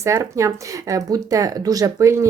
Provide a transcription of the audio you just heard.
Серпня будьте дуже пильні.